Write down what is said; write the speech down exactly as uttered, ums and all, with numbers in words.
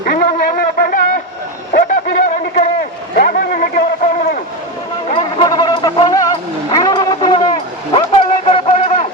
ಇನ್ನೊಂದು ಹೆಮ್ಮೆಯ ತಂಡ ಕೋಟ ಪಿರಿಯ ರಂಡಿಕೆರೆ ರಾಘವೇಂದ್ರ ಶೆಟ್ಟಿ ಅವರ ಕೋಣಗಳು. ತೆಗೆದುಕೊಂಡು ಬರುವಂತ ಕೋಣ ಹಿರೂರು ಮುತ್ತುಮನೆ ಗೋಪಾಲ್ ನಾಯ್ಕರ ಕೋಣಗಳು.